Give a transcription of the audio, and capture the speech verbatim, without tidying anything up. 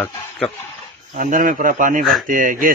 अंदर में पूरा पानी भरती है, गैस।